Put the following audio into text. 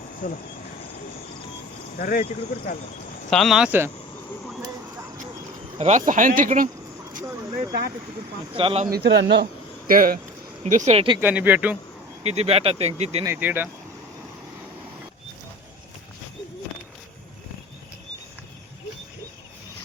अरे, तिकडे कुठे चाललं? चाल ना, असं रस्ता आहे ना तिकडून. चला मित्रांनो, ते दुसऱ्या ठिकाणी भेटू. किती भेटत आहे, किती नाही तिकडं.